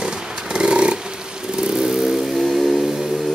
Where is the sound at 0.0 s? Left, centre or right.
Right.